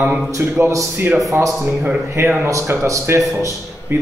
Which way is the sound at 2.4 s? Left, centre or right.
Right.